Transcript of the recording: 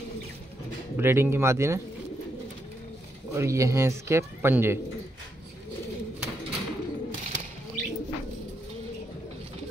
Breeding की मादी ने। और ये हैं इसके पंजे।